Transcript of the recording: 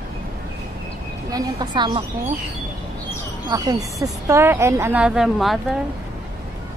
Yan yung kasama ko. Aking sister and another mother.